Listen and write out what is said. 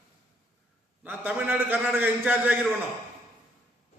ನಾ ತಮಿಳ್ನಾಡು, ಕರ್ನಾಟಕ ಇನ್ಚಾರ್ಜ್ ಆಗಿರುವನು.